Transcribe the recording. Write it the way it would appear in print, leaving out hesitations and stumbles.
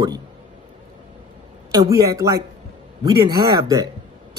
And we act like we didn't have that.